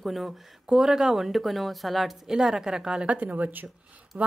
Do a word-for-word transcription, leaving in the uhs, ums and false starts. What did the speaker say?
కూరగా వండుకొనో, salads ఇలా రకరకాలుగా తినవచ్చు.